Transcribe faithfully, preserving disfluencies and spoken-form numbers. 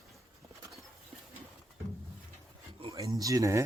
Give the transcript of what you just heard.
엔진에.